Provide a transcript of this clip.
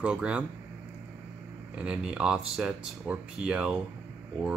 Program, and any offset or PL or